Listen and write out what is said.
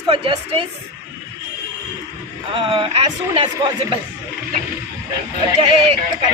For justice as soon as possible. Jai.